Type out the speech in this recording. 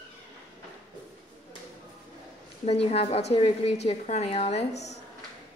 Then you have arteria glutea cranialis.